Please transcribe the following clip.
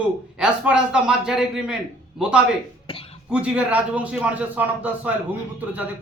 As far as the merger agreement মোতাবেক কুচবিহার রাজবংশী মানুষের son of the soil ভূমিপুত্র যাতে।